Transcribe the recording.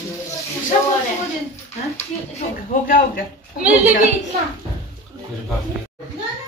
हो गया, हो गया। मेरे लिए भी इतना।